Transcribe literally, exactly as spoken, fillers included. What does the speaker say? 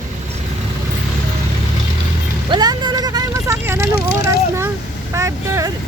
Wala na talaga kayo masakyan. Anong oras na? five thirty.